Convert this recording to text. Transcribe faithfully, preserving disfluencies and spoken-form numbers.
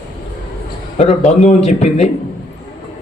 ఎవరో బంధువు అని చెప్పింది.